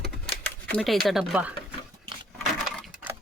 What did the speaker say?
मिठाईचा डब्बा.